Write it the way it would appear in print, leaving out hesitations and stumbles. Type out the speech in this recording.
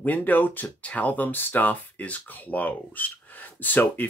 Window to tell them stuff is closed. So if